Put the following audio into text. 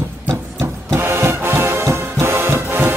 (no speech)